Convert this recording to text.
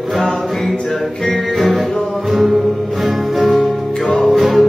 ราวที่เธอคืนลง ก็คง